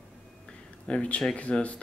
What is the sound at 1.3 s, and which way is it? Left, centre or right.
Speech, left.